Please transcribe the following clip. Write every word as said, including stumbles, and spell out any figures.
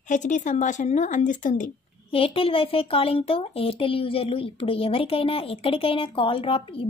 HD సంభాషణను అందిస్తుంది. Airtel wifi కాలింగ్తో Airtel యూజర్లు ఇప్పుడు ఎవరికైనా ఎక్కడికైనా కాల్ డ్రాప్.